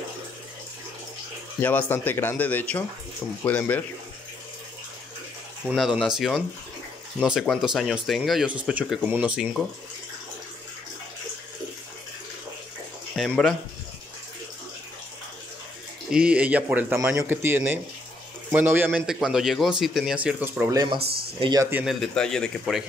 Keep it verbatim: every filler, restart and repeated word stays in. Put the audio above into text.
Ya bastante grande, de hecho, como pueden ver. Una donación. No sé cuántos años tenga, yo sospecho que como unos cinco. Hembra. Y ella, por el tamaño que tiene, bueno, obviamente cuando llegó sí tenía ciertos problemas. Ella tiene el detalle de que, por ejemplo,